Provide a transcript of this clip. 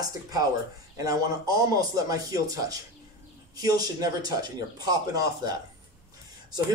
Power, and I want to almost let my heel touch. Heel should never touch, and you're popping off that. So